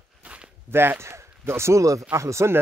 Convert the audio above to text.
that the usul of Ahl Sunnah.